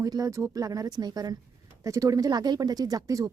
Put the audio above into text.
मोहितला झोप लागणारच नाही, कारण त्याची थोडी म्हणजे लागेल पण त्याची जागती झोप.